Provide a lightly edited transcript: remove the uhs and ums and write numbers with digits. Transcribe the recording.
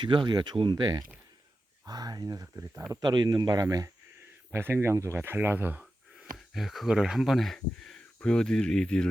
비교하기가 좋은데, 이 녀석들이 따로따로 있는 바람에 발생 장소가 달라서 그거를 한 번에 보여드리지를.